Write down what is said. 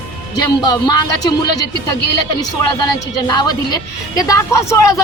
जे मांगाचे मुलं जे तिथं गेले, त्यांनी 16 जणांची जे नावं दिले ते दाखवा. 16 जण.